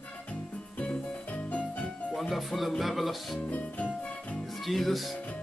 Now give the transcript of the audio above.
Wonderful and marvelous is Jesus.